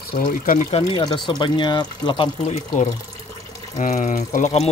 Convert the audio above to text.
So, ikan-ikan ni ada sebanyak 80 ekor. Kalau kamu